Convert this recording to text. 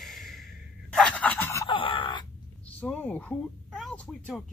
So, who else we talking?